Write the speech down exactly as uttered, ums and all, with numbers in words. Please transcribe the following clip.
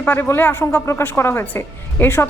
পারে বলে আশঙ্কা প্রকাশ করা হয়েছে। এই।